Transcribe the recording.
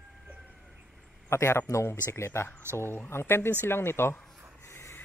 Pati harap ng bisikleta. So, ang tendency lang nito,